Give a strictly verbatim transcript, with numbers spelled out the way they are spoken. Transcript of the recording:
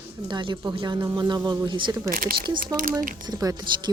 Далі поглянемо на вологі серветочки з вами. Серветочки.